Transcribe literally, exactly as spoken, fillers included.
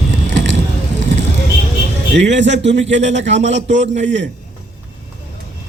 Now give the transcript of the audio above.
इंगळे साहेब, तुम्ही केलेल्या कामाला तोड नाहीये.